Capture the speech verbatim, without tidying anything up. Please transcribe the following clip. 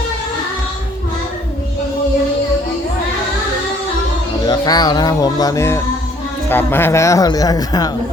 เหลือข้าวนะครับผมตอนนี้ กลับมาแล้วเหลือข้าว